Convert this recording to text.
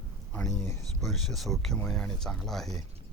आणि स्पर्श सौख्यमय आणि चांगला आहे.